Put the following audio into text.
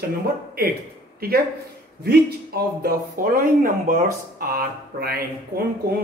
Number 8, ठीक है। Which of the following numbers are prime? कौन कौन